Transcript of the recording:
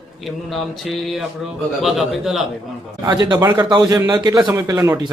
એમનું નામ છે આપણો બગાભાઈ દલાભાઈ. આ જે દબાણકર્તાઓ છે એમને કેટલા સમય પહેલા નોટિસ?